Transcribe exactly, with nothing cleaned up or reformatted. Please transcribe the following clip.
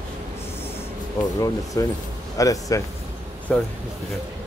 Oh, wrong side. Other side. Sorry.